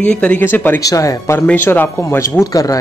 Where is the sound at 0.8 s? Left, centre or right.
Left.